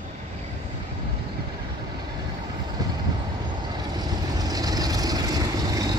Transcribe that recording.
(no speech)